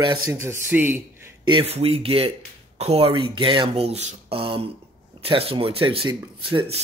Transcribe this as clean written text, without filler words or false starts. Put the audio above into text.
Interesting to see if we get Corey Gamble's testimony tape. See,